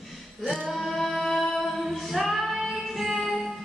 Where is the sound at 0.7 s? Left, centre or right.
Centre.